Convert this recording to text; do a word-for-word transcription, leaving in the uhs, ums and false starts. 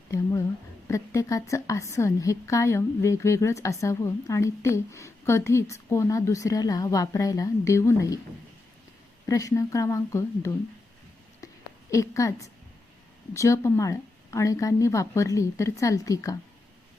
त्यामुळं प्रत्येकाचं आसन हे कायम वेगवेगळंच असावं आणि ते कधीच कोणा दुसऱ्याला वापरायला देऊ नये. प्रश्न क्रमांक दोन, एकाच जपमाळ अनेकांनी वापरली तर चालती का?